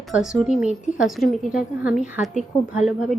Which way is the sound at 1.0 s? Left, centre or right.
Centre.